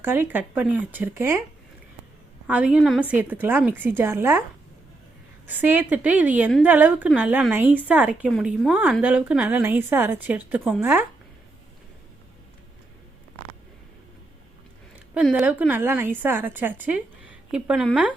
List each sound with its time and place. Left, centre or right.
0.0 s a woman's voice: centre
2.5 s a woman's voice: centre
5.5 s a woman's voice: centre
15.1 s a woman's voice: centre